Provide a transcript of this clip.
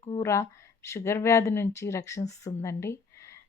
కూర షుగర్ వ్యాధి నుంచి రక్షిస్తుందండి.